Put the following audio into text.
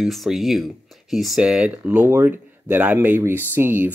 For you? He said, Lord, that I may receive.